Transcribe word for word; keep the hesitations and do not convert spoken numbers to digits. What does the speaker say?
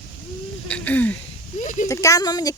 จัดการมันมันจะ